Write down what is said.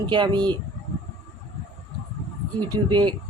আমি ইউটিউবে।